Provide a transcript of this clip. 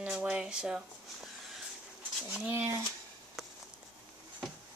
The way, so, and yeah.